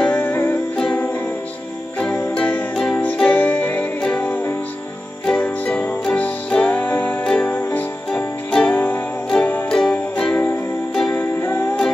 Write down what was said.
Circles come in tails, heads on the sides apart.